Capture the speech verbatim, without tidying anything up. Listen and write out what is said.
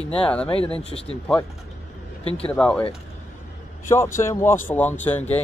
There, and I made an interesting point thinking about it. Short-term loss for long-term gain.